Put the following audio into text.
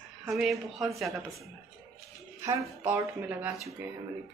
हमें बहुत ज़्यादा पसंद है, हर पॉट में लगा चुके हैं मनी।